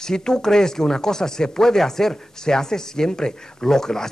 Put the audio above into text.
Si tú crees que una cosa se puede hacer, se hace siempre. Lo que